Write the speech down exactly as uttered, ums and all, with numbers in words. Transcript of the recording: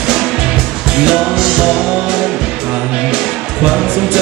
ลองมองผ่านความทรงจำ